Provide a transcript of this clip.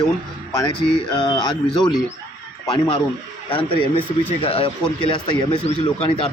येऊन पाण्याची आग विझवली पाणी मारून. त्यानंतर MSCBचे फोन केले असता MSCBच्या लोकांनी.